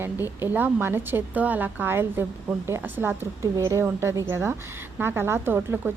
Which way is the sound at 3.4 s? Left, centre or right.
Right.